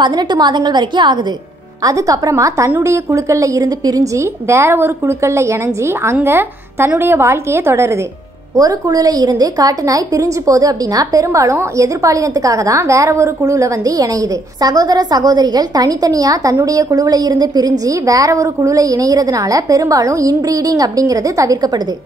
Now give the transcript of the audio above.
18 மாதங்கள் வரைக்கும் ஆகுது. அதுக்கப்புறமா தன்னுடைய குழுக்கள்ல இருந்து பிரிஞ்சு வேற ஒரு குழுக்கள்ல இணைஞ்சி அங்க தன்னுடைய வாழ்க்கையை தொடருது. ஒரு குழுல இருந்து காட்டு நாய் பிரிஞ்சு போகுது அப்படின்னா பெரும்பாலும் எதிர்பாலினத்துக்காக தான் வேற ஒரு குழுல வந்து இணையுது. சகோதர சகோதரிகள் தனித்தனியா தன்னுடைய குழுவுல இருந்து பிரிஞ்சு வேற ஒரு குழுல இணைகிறதுனால பெரும்பாலும் இன்பிரீடிங் அப்படிங்கிறது தவிர்க்கப்படுது.